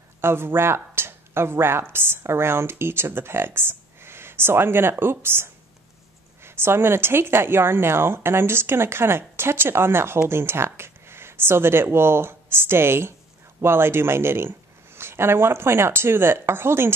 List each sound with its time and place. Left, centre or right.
0.2 s a woman's voice: right